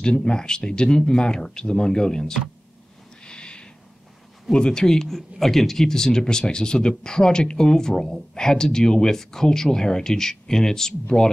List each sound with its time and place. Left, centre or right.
0.0 s speech: centre
3.3 s a sound: centre
4.5 s speech: centre